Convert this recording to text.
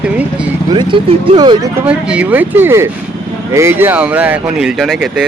তুমি কি করেছো তুই? এটা তোমার কি হয়েছে? এই যে আমরা এখন হিলটনে খেতে।